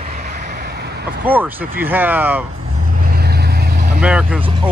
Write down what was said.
Of course, if you have America's